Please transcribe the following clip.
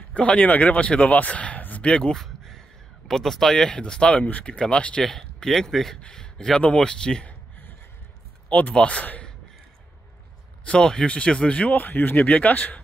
Kochani, nagrywa się do Was z biegów, bo dostałem już kilkanaście pięknych wiadomości od Was. Co, już ci się znudziło? Już nie biegasz?